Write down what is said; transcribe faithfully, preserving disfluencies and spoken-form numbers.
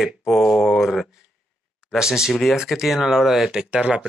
Por la sensibilidad que tienen a la hora de detectar la